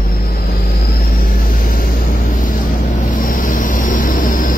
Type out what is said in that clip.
(no speech)